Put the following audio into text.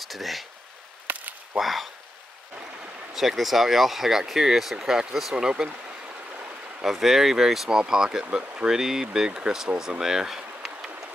Today. Wow. Check this out, y'all. I got curious and cracked this one open. A very, very small pocket, but pretty big crystals in there.